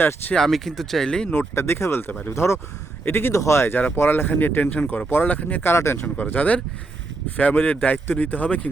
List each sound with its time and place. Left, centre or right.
0.3 s speech: centre
1.3 s speech: left